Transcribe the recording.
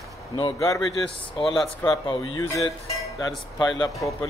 No garbages, all that scrap, I will use it. That is piled up properly.